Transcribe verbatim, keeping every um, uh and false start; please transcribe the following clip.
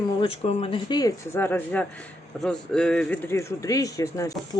Молочко у мене гріється. Зараз я роз, е, відріжу дріжджі, значить.